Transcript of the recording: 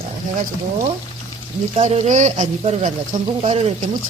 해가지고 밀가루를, 아니 밀가루란다. 전분가루를 이렇게 묻혀.